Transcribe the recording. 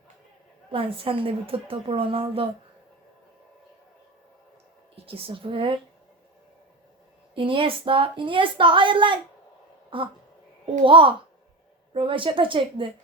Lan sen de bir tut topu Ronaldo. 2-0. Iniesta. Iniesta hayır lan. Aha. Oha. Röveşata çekti.